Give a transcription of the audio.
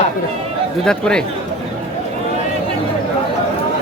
দুই দাঁত করে।